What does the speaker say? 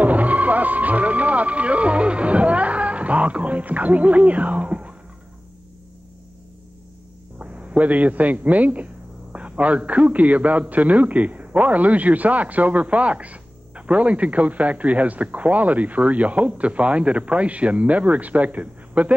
Buster, not you. Boggle is coming for you. Whether you think mink or kooky about Tanuki, or lose your socks over Fox, Burlington Coat Factory has the quality fur you hope to find at a price you never expected. But then